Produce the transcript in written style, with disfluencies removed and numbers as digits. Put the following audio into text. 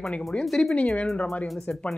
பண்ணிக்க முடியும். திருப்பி நீங்கள் வேணுன்ற மாதிரி வந்து செட் பண்ணி.